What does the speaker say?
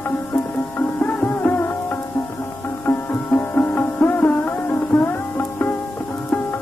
(no speech)